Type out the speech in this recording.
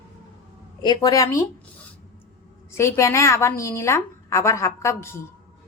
এরপরে আমি সেই প্যানে আবার নিয়ে নিলাম আবার হাফ কাপ ঘি।